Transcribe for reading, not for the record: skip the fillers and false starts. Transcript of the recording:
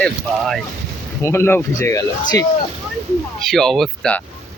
ভাই, ফোনও ভিজে গেল, ছি কি অবস্থা।